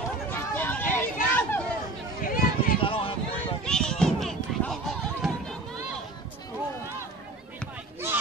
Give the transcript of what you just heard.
There you go. Get in there.